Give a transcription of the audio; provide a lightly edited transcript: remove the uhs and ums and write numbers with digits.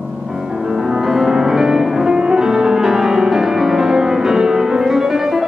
(no speech)